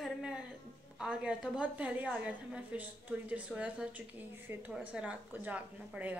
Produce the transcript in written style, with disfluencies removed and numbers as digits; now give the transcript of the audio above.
घर में आ गया था, बहुत पहले ही आ गया था मैं, फिर थोड़ी देर सोया था क्योंकि फिर थोड़ा सा रात को जागना पड़ेगा।